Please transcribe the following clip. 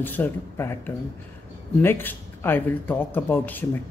Ulcer pattern. Next, I will talk about